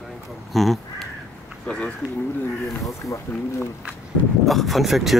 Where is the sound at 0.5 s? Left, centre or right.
Centre.